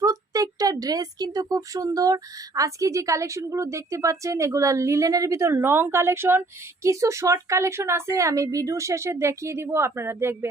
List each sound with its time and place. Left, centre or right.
0.0 s speech: right